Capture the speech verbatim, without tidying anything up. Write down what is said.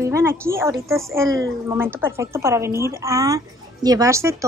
Viven aquí, ahorita es el momento perfecto para venir a llevarse todo.